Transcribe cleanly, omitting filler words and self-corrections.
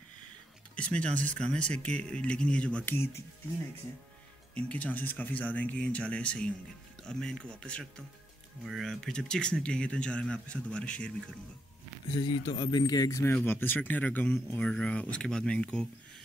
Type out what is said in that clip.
तो इसमें चांसेस कम है एग के, लेकिन ये जो बाकी 3 एग्स हैं इनके चांसेस काफ़ी ज़्यादा हैं कि ये इंशाअल्लाह सही होंगे। तो अब मैं इनको वापस रखता हूँ और फिर जब चिक्स निकलेंगे तो इंशाअल्लाह मैं आपके साथ दोबारा शेयर भी करूँगा। अच्छा जी, तो अब इनके एग्स मैं वापस रखने रखा हूँ और उसके बाद मैं इनको